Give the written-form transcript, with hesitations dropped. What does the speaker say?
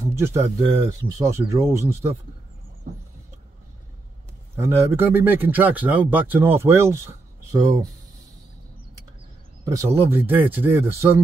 Just had some sausage rolls and stuff. And we're going to be making tracks now back to North Wales. So, but it's a lovely day today. The sun.